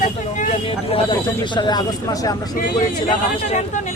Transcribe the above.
নিয়ে 2024 সালের আগস্ট মাসে আমরা শুরু করেছিলাম। আগস্টের।